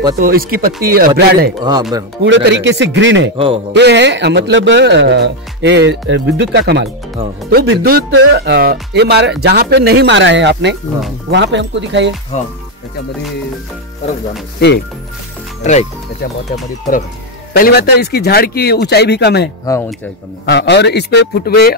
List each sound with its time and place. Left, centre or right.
0.2 s speech: right
1.6 s speech: centre
2.2 s a man's voice: right
3.3 s a man's voice: right
3.7 s a man's voice: right
15.6 s speech: left
17.6 s speech: left